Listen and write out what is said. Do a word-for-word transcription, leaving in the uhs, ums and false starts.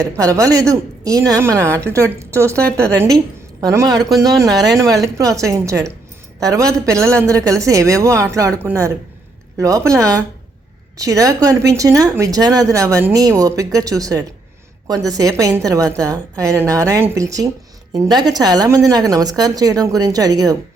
పర్వాలేదు, ఈయన మన ఆటలు చూ చూస్తాడట, రండి మనం ఆడుకుందాం అని నారాయణ వాళ్ళకి ప్రోత్సహించాడు. తర్వాత పిల్లలందరూ కలిసి ఏవేవో ఆటలు ఆడుకున్నారు. లోపల చిరాకు అనిపించినా విద్యానాథుడు అవన్నీ ఓపికగా చూశాడు. కొంతసేపు అయిన తర్వాత ఆయన నారాయణ పిలిచి, ఇందాక చాలామంది నాకు నమస్కారం చేయడం గురించి అడిగావు.